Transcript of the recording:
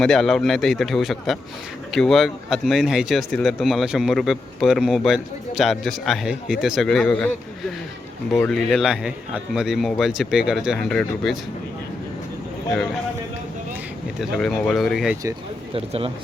मध्ये अलाउड नाही तर इथं ठेवू शकता किंवा आतमध्ये न्यायचे असतील तर तुम्हाला 100 रुपये पर मोबाईल चार्जेस आहे. इथे सगळे बघा, बोर्ड लिहिलेला आहे. आतमध्ये मोबाईलचे पे करायचे 100 रुपीज. हे बघा, इथे सगळे मोबाईल वगैरे घ्यायचे. तर चला.